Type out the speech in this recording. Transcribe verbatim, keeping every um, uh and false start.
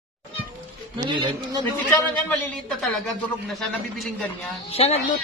Yung chicharon yan, maliliit na talaga. Durog na siya. Nabibiling ganyan. Siya nagluto.